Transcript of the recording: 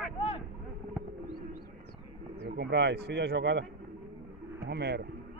Eu com o Braz, fez a jogada. Romero.